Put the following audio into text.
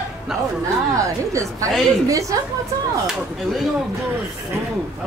Nah, for real. Nah, he just piped this bitch up one time. Hey, we gonna do a song.